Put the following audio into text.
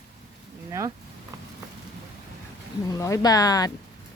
นี่เนาะ100 บาท